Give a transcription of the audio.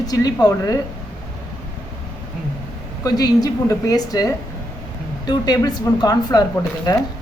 Chilli powder, கொஞ்சம் இஞ்சி பூண்டு paste, 2 table spoon cornflour போட்டுக்கோங்க.